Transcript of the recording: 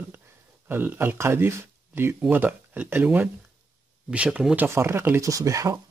القاذف لوضع الألوان بشكل متفرق لتصبح.